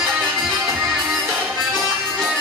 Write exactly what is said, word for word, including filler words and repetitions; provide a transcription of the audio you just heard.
(no speech)